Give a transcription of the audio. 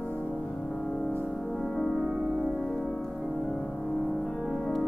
(no speech)